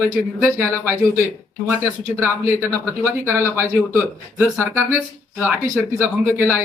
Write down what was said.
निर्देश घ्यायला पाहिजे होते किंवा त्या सुचित्रा आमले त्यांना प्रतिवादी करायला पाहिजे होतं. जर सरकारनेच अटी शर्तीचा भंग केला आहे.